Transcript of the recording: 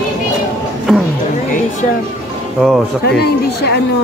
Hindi siya. Sana Oo, sa cake. hindi siya ano.